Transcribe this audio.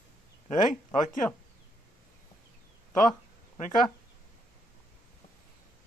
Hein? Aqui, ó. Tá, vem cá.